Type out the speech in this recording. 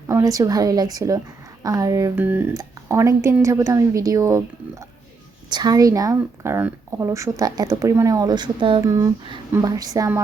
আমার কাছে ভালোই লাগছিল। আর অনেক দিন যাবত আমি ভিডিও ছাড়ি না, কারণ অলসতা, এত পরিমাণে অলসতা বাড়ছে আমার।